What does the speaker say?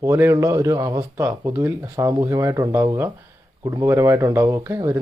പോലെയുള്ള ഒരു അവസ്ഥ പൊതുവിൽ സാമൂഹ്യമായിട്ടുണ്ടാവുക, കുടുംബപരമായിട്ടുണ്ടാവുക ഒക്കെ.